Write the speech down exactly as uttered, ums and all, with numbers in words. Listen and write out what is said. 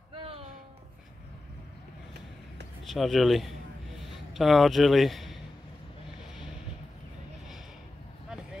No. Ciao, Julie. Ciao, Julie.